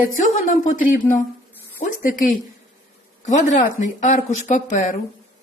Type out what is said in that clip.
Для цього нам потрібно ось такий квадратний аркуш паперу.